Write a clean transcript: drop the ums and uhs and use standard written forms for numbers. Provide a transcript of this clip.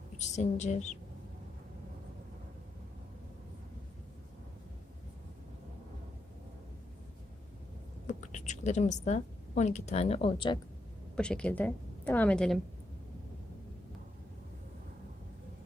3 zincir. Bu kutucuklarımız da 12 tane olacak. Bu şekilde devam edelim.